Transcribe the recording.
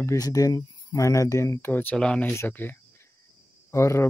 20 दिन महीना दिन तो चला नहीं सके। और।